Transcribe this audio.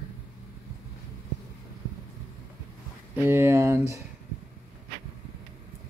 And